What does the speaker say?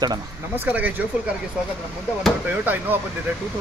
ನಮಸ್ಕಾರ ಗೈಸ್, ಜೋಫುಲ್ ಕಾರ್ಗೆ ಸ್ವಾಗತ. ನಮ್ಮ ಮುಂದೆ ಒಂದು ಟೊಯೋಟಾ ಇನೋವಾ ಬಂದಿದೆ. ಟೂ.